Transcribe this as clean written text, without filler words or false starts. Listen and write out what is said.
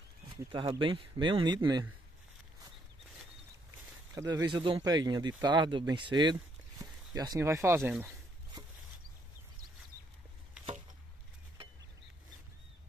Aqui tava bem, bem unido mesmo. Cada vez eu dou um peguinho de tarde ou bem cedo. E assim vai fazendo.